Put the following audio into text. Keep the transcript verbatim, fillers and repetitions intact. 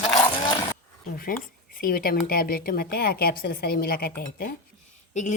Friends, C vitamin tablet ಮತ್ತು ಆ capsule ಸರಿ ಮಿಲಾಕತೆ ಆಯಿತು. ಈಗ.